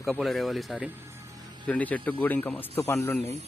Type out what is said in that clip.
కపోల రేవాలి ఈసారి. చూడండి చెట్టుకు కూడా ఇంకా మస్తు పండ్లు ఉన్నాయి.